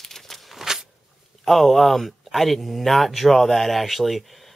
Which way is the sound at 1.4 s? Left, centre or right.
Centre.